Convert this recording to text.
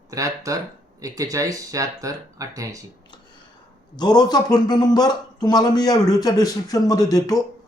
73417688. गौरवचा PhonePe number तुम्हाला मी या व्हिडिओच्या डिस्क्रिप्शनमध्ये देतो.